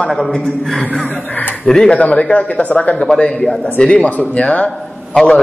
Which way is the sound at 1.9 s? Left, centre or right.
Left.